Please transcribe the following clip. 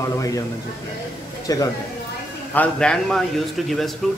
Idea ఉందని చెప్పినారు. Check out. Our grandma used to give us fruit.